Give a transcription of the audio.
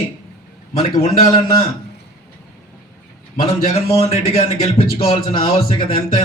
మనకి ఉండాలన్నా మనం జగన్మోహన్ రెడ్డి గారిని గెలిపించుకోవాల్సిన ఆవశ్యకత ఎంత.